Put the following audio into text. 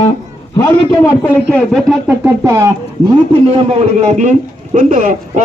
ಆಳ್ವಿಕೆ ಮಾಡ್ಕೊಳ್ಳಿಕ್ಕೆ ಬೇಕಾಗ್ತಕ್ಕಂಥ ನೀತಿ ನಿಯಮಾವಳಿಗಳಾಗ್ಲಿ, ಒಂದು.